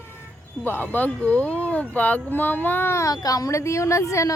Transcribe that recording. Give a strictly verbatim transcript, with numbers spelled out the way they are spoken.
বাবা গো, বাঘ মামা, কামড়ে দিও না যেন।